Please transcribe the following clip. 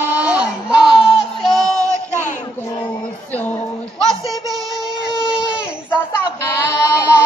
Inkosi yohlanga. Inkosi yohlanga. Wasibiza savela.